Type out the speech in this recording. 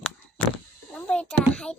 น้องเบจะให้